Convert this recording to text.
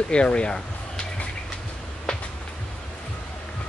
Area.